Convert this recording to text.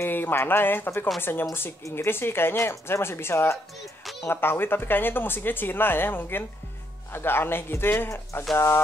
mana ya. Tapi kalau misalnya musik Inggris sih kayaknya saya masih bisa mengetahui, tapi kayaknya itu musiknya Cina ya, mungkin agak aneh gitu ya, agak.